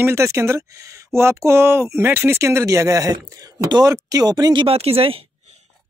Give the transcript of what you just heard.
मिलता है इसके अंदर, वो आपको मैट फिनिश के अंदर दिया गया है। डोर की ओपनिंग की बात की जाए।